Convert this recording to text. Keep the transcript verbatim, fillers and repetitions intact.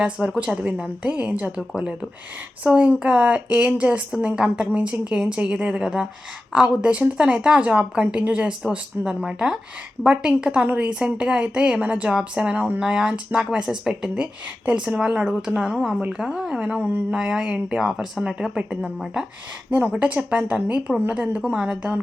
Class వరకు చదివింది అంతే, ఏం చదువుకోలేదు. సో ఇంకా ఏం చేస్తుంది, ఇంకా అంతకుమించి ఇంకేం చెయ్యలేదు కదా ఆ ఉద్దేశంతో తనైతే ఆ జాబ్ కంటిన్యూ చేస్తూ వస్తుందన్నమాట. బట్ ఇంకా తను రీసెంట్గా అయితే ఏమైనా జాబ్స్ ఏమైనా ఉన్నాయా అని నాకు మెసేజ్ పెట్టింది. తెలిసిన వాళ్ళని అడుగుతున్నాను మామూలుగా ఏమైనా ఉన్నాయా ఏంటి ఆఫర్స్ అన్నట్టుగా పెట్టిందనమాట. నేను ఒకటే చెప్పాను తన్ని, ఇప్పుడు ఉన్నది ఎందుకు మానేద్దాం.